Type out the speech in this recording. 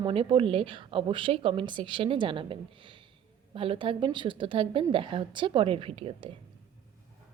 মনে পড়লে অবশ্যই কমেন্ট সেকশানে জানাবেন। ভালো থাকবেন, সুস্থ থাকবেন, দেখা হচ্ছে পরের ভিডিওতে।